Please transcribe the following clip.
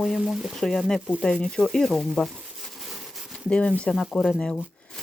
Якщо я не путаю нічого, і ромба. Дивимося на кореневу.